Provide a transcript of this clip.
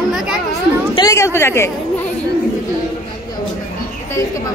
चले गया उसको जाके।